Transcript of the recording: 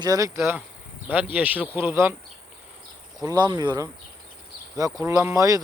Öncelikle ben yeşil kurudan kullanmıyorum ve kullanmayı